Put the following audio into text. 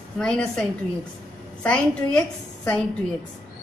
Minus sin 2x, sin 2x, sin 2x.